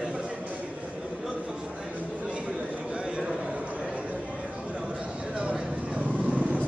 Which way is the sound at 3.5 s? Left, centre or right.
Right.